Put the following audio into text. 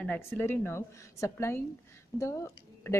And axillary nerve supplying the